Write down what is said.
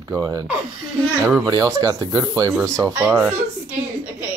Go ahead. Everybody else got the good flavor so far. I'm so scared. Okay.